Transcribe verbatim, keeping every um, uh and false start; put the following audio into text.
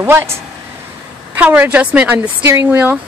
What. Power adjustment on the steering wheel.